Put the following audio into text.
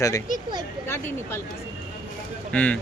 હતી. ગાડીની પાલટી છે.